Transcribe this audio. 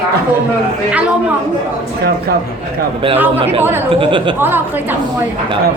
อารมณ์ของ ครับครับครับ เป็นอารมณ์ เรากับพี่โบ๊ทอะรู้ เพราะเราเคยจับมวย ครับ